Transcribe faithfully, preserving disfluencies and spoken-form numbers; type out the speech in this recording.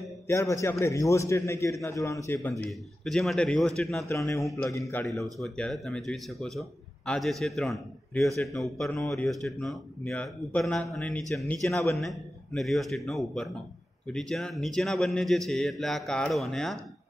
ત્યાર પછી આપણે રિયોસ્ટેટને કેવી રીતના જોડવાનું છે એ પણ જોઈએ. તો જે માટે રિયોસ્ટેટના ત્રણે હું પ્લગઇન કાઢી લઉં છું. અત્યારે તમે જોઈ શકો છો, આ જે છે ત્રણ, રિયોસ્ટેટનો ઉપરનો, રિયોસ્ટેટનો ઉપરના અને નીચે નીચેના બંને અને રિયોસ્ટેટનો ઉપરનો. તો નીચેના નીચેના બંને જે છે એટલે આ કાળો અને આ.